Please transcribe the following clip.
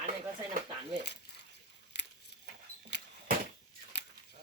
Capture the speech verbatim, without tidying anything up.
อันนี้ก็ใส่น้ำตาลเว้ย